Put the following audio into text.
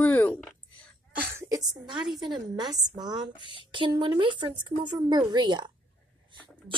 Room. It's not even a mess, Mom. Can one of my friends come over? Maria.